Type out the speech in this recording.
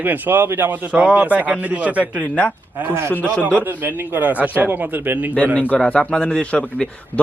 দেখবেন সব এটা আমাদের সব একের নিজস্ব ফ্যাক্টরি না? খুব সুন্দর সুন্দর ব্র্যান্ডিং করা আছে, সব আমাদের ব্র্যান্ডিং করা আছে, আপনাদের নিজস্ব ফ্যাক্টরি।